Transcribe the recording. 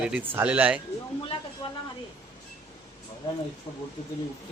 Ready झालेला आहे. मुलाखतवाला. बघा ना, इतकं बोलतो तरी.